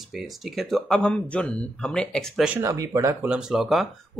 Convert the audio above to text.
Space. ठीक है, तो अब हम जो हमने एक्सप्रेशन अभी पढ़ा कूलम्ब्स लॉ का,